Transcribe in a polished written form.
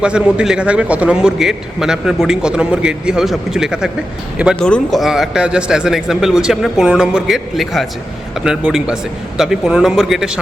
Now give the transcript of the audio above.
পাসের মধ্যেই লেখা থাকবে কত নম্বর গেট, মানে আপনার বোর্ডিং কত নম্বর গেট দিয়ে হবে, সব কিছু লেখা থাকবে। এবার ধরুন একটা just as an example বলছি, আপনার 15 নম্বর গেট লেখা আছে আপনার বোর্ডিং পাসে। তো আপনি 15 নম্বর গেটের